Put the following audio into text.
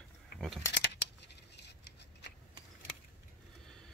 Вот он.